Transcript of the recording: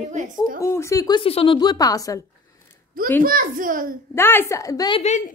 Questo? Sì, questi sono due puzzle. Due puzzle! Dai,